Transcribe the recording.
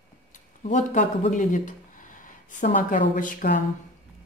Вот как выглядит сама коробочка.